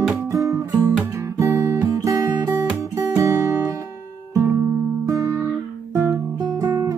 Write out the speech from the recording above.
(no speech)